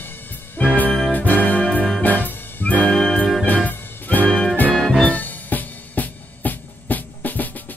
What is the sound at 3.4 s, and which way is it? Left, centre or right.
Music, left.